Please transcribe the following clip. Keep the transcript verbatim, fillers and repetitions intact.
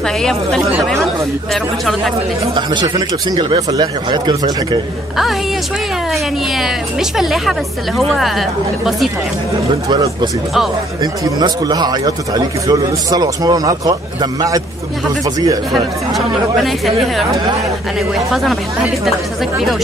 فهي مختلفة تماما، فيا رب ان شاء الله تعجب الناس. إحنا شايفينك لابسين جلابية فلاحي وحاجات كده، فايه الحكاية؟ آه هي شوية يعني مش فلاحة، بس اللي هو بسيطة يعني. بنت بلد بسيطة. آه. انت الناس كلها عيطت عليكي في لؤلؤ، لسه سلوى عثمان بقى معاها لقاء دمعت فظيع. يا حبيبتي ما شاء الله، ربنا يخليها يا رب، أنا ويحفظها، أنا بحبها جدا، استاذه كبيرة.